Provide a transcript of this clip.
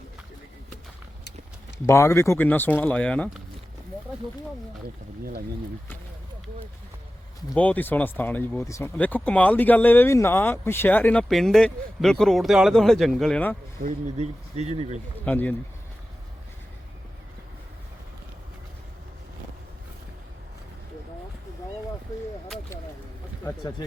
باغ ویکھو کنا سوہنا لایا ہے نا۔ سبزیاں لائیاں ہوئیاں نیں۔ بہت ہی سوہنا ستھان ہے جی، بہت ہی سوہنا۔ ویکھو کمال دی گل ایہہ وے وی نہ کوئی شہر ہے نہ پنڈ ہے، بالکل روڈ تے آلے دوالے جنگل ہے نا۔ کوئی نزدیک چیز ہی نہیں کوئی۔ ہاں جی، ہاں جی۔ گاواں واسطے ایہہ ہرا چارہ ہے۔ اچھا، ٹھیک۔